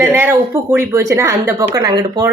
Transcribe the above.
நேரம் உப்பு கூடி போச்சுன்னா அந்த பக்கம் நாங்கிட்டு.